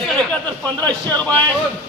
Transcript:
71, 1500 रुपये.